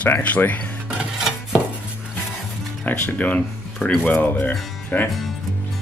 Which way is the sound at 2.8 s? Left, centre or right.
Left.